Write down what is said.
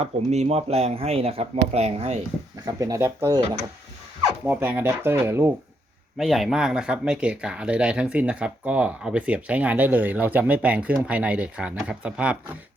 ผมมีหม้อแปลงให้นะครับหม้อแปลงให้นะครับ เป็นอะแดปเตอร์นะครับ หม้อแปลงอะแดปเตอร์ลูก ไม่ใหญ่มากนะครับ ไม่เกะกะอะไรใดทั้งสิ้นนะครับ ก็เอาไปเสียบใช้งานได้เลย เราจะไม่แปลงเครื่องภายในเด็ดขาดนะครับ สภาพ